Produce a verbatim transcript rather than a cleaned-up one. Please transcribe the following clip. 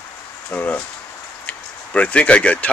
I don't know. But I think I got